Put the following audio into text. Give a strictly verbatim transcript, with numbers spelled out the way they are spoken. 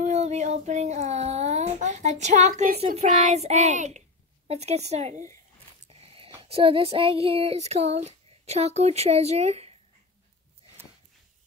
We'll be opening up a chocolate surprise egg. Let's get started. So this egg here is called Choco Treasure.